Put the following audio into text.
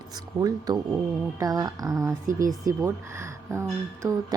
School, তো ওটা CBSE board. তো।